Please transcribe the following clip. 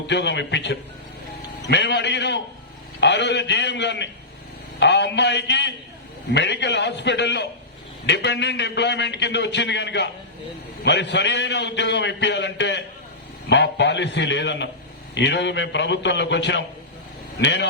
ఉద్యోగం ఇప్పించారు. మేము అడిగినాం ఆ రోజు జీఎం గారిని, ఆ అమ్మాయికి మెడికల్ హాస్పిటల్లో డిపెండెంట్ ఎంప్లాయ్మెంట్ కింద వచ్చింది కనుక మరి సరి అయిన ఉద్యోగం ఇప్పించాలంటే మా పాలసీ లేదన్నాం. ఈరోజు మేము ప్రభుత్వంలోకి వచ్చినాం. నేను.